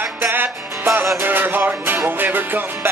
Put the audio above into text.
That. Follow her heart and you won't ever come back.